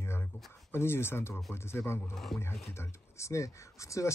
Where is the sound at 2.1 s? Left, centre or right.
Centre.